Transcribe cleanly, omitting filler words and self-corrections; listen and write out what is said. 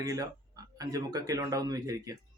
Kilo 5.75 kilo ഉണ്ടാവും എന്ന് വിചാരിക്കുക.